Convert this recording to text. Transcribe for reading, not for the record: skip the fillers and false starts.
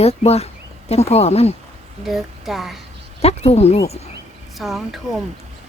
ดึกบ่จังพ่อมัน ดึกจ้ะ จักทุ่มลูก 2 ทุ่ม